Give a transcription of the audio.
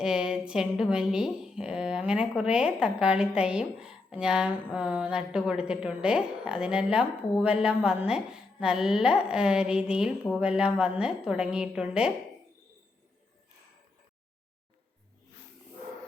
ചെണ്ടുമല്ലി, അങ്ങനെ കുറേ തക്കാളി തൈയും ഞാൻ നട്ടു കൊടുത്തിട്ടുണ്ട്. അതിനെല്ലാം പൂവെല്ലാം വന്ന് നല്ല രീതിയിൽ പൂവെല്ലാം വന്ന് തുടങ്ങിയിട്ടുണ്ട്.